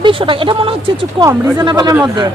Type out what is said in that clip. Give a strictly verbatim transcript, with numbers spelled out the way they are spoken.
ছাব্বিশশো টাকা। এটা মনে হচ্ছে একটু কম রিজনেবলের মধ্যে।